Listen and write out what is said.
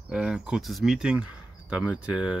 Kurzes Meeting, damit